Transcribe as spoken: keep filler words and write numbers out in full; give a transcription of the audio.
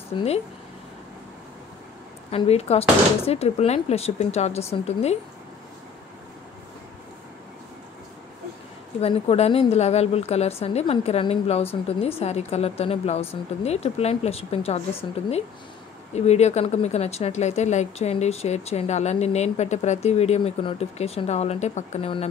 వస్తుంది. అండ్ వీటి కాస్ట్ వచ్చేసి triple nine plus shipping charges ఉంటుంది. ఇవన్నీ కూడా ఇందులో అవైలబుల్ కలర్స్ అండి. మనకి రన్నింగ్ బ్లౌజ్ ఉంటుంది, శారీ కలర్తోనే బ్లౌజ్ ఉంటుంది. Triple nine plus shipping charges ఉంటుంది. ఈ వీడియో కనుక మీకు నచ్చినట్లయితే లైక్ చేయండి, షేర్ చేయండి. అలానే నేను పెట్టే ప్రతి వీడియో మీకు నోటిఫికేషన్ రావాలంటే పక్కనే ఉన్న